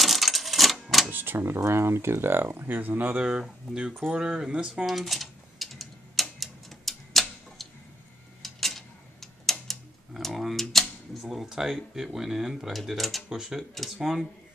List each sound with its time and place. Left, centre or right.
0.0 s cash register: centre
1.1 s a sound: right
1.6 s speech: right
3.2 s speech: centre
4.8 s typing: centre
6.4 s tick-tock: centre
10.1 s speech: centre